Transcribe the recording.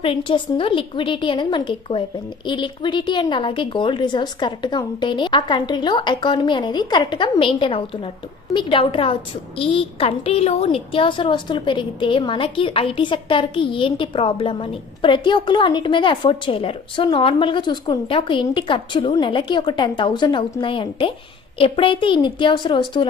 Print చేస్తుందో liquidity అనేది మనకి ఎక్కువ అయిపోయింది. ఈ లిక్విడిటీ అండ్ అలాగే గోల్డ్ రిజర్వ్స్ కరెక్ట్గా ఉంటేనే ఆ కంట్రీలో ఎకానమీ అనేది కరెక్ట్గా మెయింటైన్ అవుతున్నట్టు. మీకు డౌట్ రావచ్చు, ఈ కంట్రీలో నిత్యావసర వస్తువులు పెరిగితే మనకి IT సెక్టార్కి ఏంటి ప్రాబ్లం అని. ప్రతి ఒక్కరు అన్నిటి మీద ఎఫోర్డ్ చేయలేరు. సో నార్మల్గా చూసుకుంటే ఒక ఇంటి ఖర్చులు నెలకి ఒక 10,000 అవుతున్నాయి అంటే ఎప్పుడైతే ఈ నిత్యావసర వస్తువులు